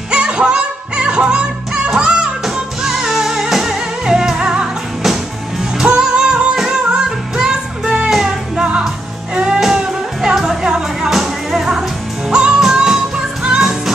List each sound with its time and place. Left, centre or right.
0.1 s music: right
6.5 s music: centre